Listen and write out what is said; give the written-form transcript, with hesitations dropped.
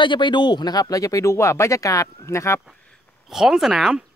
เราจะไปดูนะครับ เราจะไปดูว่าบรรยากาศนะครับ ของสนาม